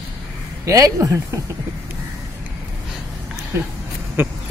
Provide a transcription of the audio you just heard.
பேய்.